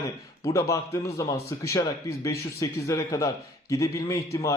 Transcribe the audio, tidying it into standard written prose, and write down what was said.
Burada baktığımız zaman sıkışarak biz 508'lere kadar gidebilme ihtimali.